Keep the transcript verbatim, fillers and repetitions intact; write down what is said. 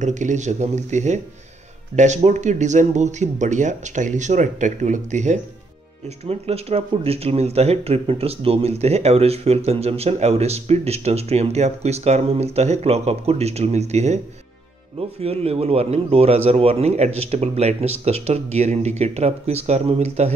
के लिए जगह मिलती है। डैशबोर्ड की डिज़ाइन बहुत ही बढ़िया, स्टाइलिश और अट्रैक्टिव लगती है। इंस्ट्रूमेंट क्लस्टर आपको डिजिटल मिलता है। ट्रिप मीटर्स दो मिलते हैं। Average fuel consumption, average speed, distance to empty आपको इस कार में मिलता है। क्लॉक आपको डिजिटल मिलती है। Low fuel level warning, door ajar warning, adjustable brightness cluster, gear indicator आपको इस कार में मिलता है।